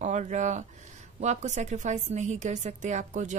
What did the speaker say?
और वो आपको सेक्रीफाइस नहीं कर सकते, आपको।